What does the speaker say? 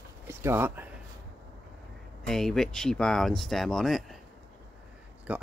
It's got a Ritchey bar and stem on it. It's got